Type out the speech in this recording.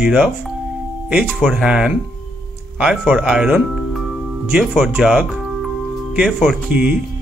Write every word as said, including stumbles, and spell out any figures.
Giraffe, H for hen, I for iron, J for jug, K for key.